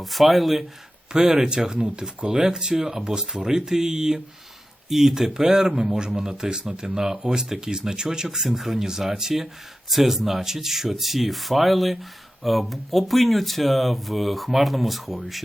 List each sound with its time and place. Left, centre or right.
0.0 s speech: centre
1.1 s speech: centre
8.4 s speech: centre